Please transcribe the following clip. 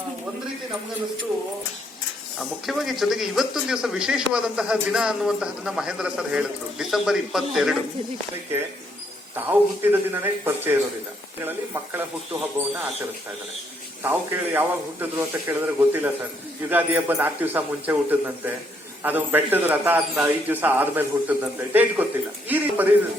ಒಂದ್ ರೀತಿ ನಮ್ಗನ್ನಿಸ್ತು. ಮುಖ್ಯವಾಗಿ ಜೊತೆಗೆ ಇವತ್ತೊಂದು ದಿವಸ ವಿಶೇಷವಾದಂತಹ ದಿನ ಅನ್ನುವಂತಹದನ್ನ ಮಹೇಂದ್ರ ಸರ್ ಹೇಳಿದ್ರು. ಡಿಸೆಂಬರ್ 22 ಅದಕ್ಕೆ ತಾವು ಹುಟ್ಟಿದ ದಿನನೇ ಪರಿಚಯ ಇರೋದಿಲ್ಲ. ಗಳಲ್ಲಿ ಮಕ್ಕಳ ಹುಟ್ಟು ಹಬ್ಬವನ್ನ ಆಚರಿಸ್ತಾ ಇದ್ದಾರೆ. ತಾವು ಕೇಳಿ ಯಾವಾಗ ಹುಟ್ಟಿದ್ರು ಅಂತ ಕೇಳಿದ್ರೆ ಗೊತ್ತಿಲ್ಲ ಸರ್. ಯುಗಾದಿ ಹಬ್ಬ 4 ದಿವಸ ಮುಂಚೆ ಹುಟ್ಟಿದ್ನಂತೆ, ಅದು ಬೆಟ್ಟದ ರಥ ಆದ್ನ 5 ದಿವಸ ಆದ್ಮೇಲೆ ಹುಟ್ಟಿದ್ನಂತೆ, ಡೇಟ್ ಗೊತ್ತಿಲ್ಲ. ಈ ರೀತಿ.